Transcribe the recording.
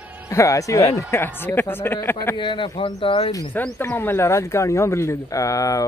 હાચી વાત. વેપારી એને ફોન તો આવે જ ને. સંત તમામ એટલે રાજકારણી સાંભળી લીધું. હા.